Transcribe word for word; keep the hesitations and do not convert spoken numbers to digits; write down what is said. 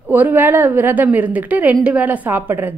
ஒரு வேளை விரதம் இருந்துக்கிட்டு ரெண்டு வேளை சாப்பிட்றது.